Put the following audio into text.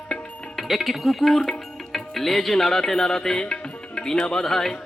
একটি কুকুর লেজ নাড়াতে নাড়াতে বিনা বাধায়।